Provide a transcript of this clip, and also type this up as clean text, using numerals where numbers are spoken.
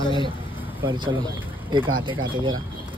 पर चलो एक आते आते जरा।